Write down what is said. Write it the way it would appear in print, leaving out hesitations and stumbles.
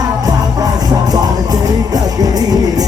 बागा संभाल तेरी घघरी।